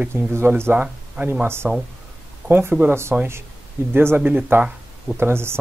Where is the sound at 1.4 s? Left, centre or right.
Right.